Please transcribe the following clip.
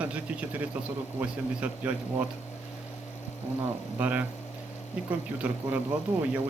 GT 440 75 Вт. Вона бере. І комп'ютер Core 2 Duo є.